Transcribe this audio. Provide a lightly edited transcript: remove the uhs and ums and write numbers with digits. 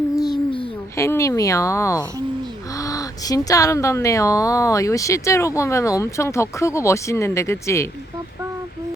햇님이요. 햇님이요. 햇님. 진짜 아름답네요. 이거 실제로 보면 엄청 더 크고 멋있는데, 그치? 이거 봐.